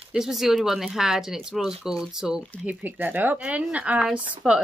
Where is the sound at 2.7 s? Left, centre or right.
Right.